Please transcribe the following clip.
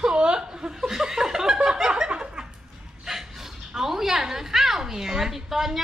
เอาอย่างนั้นข้าวเนี่ย ว่าติดตอน